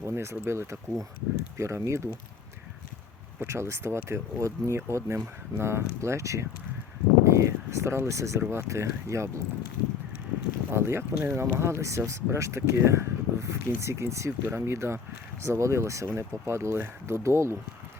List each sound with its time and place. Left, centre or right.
0.0 s speech: right
3.4 s speech: right
10.7 s speech: right